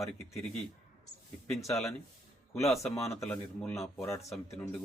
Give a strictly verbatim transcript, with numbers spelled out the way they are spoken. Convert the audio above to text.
వారికి తిరిగి ఇప్పించాలని కుల అసమానతల నిర్మూలన పోరాట సమితి నుండి.